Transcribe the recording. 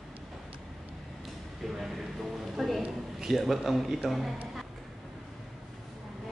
Khịa bớt ông ít thôi.